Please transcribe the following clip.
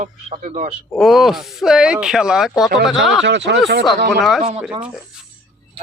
সাথে 10। ও সেই খেলা, কত টাকা? ছাড়ো, ছাড়ো, ছাড়ো, ছাড়ো, টাকা আমার, সর্বনাশ টাকা আমার, ছাড়ো। করেছে।